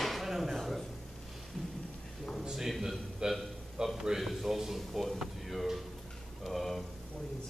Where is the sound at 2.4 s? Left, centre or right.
Centre.